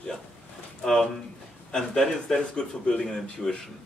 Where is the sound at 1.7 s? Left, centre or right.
Centre.